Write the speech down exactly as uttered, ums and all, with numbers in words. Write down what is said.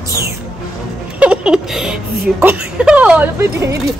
Vieux comme... Oh, je peux dire.